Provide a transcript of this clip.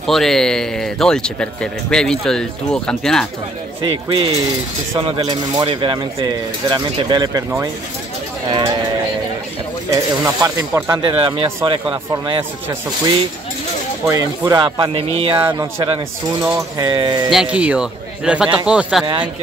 Sapore dolce per te, perché qui hai vinto il tuo campionato. Sì, qui ci sono delle memorie veramente, veramente belle per noi. È una parte importante della mia storia con la Formula E, è successo qui. Poi in pura pandemia non c'era nessuno. Neanche io, l'ho fatto apposta.